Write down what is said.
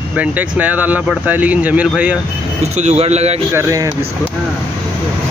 बेंटेक्स नया डालना पड़ता है, लेकिन जमीर भैया उसको जुगाड़ लगा के कर रहे हैं इसको।